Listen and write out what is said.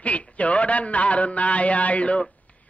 పిచ్చోడన్నారు నాయాళ్ళు.